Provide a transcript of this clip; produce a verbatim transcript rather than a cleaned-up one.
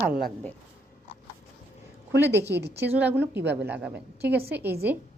ভালো লাগবে। খুলে দেখিয়ে দিচ্ছি জোড়াগুলো কিভাবে লাগাবেন, ঠিক আছে? এই যে।